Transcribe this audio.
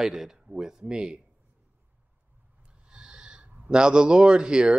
With me. Now the Lord here